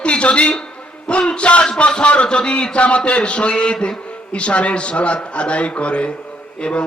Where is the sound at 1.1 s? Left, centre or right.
Left.